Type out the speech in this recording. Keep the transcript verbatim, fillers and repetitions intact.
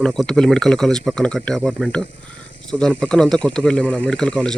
మన Kothapalli medical college పక్కన కట్టే అపార్ట్మెంట్. సో దాని పక్కన అంతా కొత్తపల్లి మన మెడికల్ కాలేజ్.